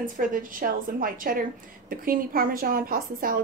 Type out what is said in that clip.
For the shells and white cheddar, the creamy Parmesan pasta salad.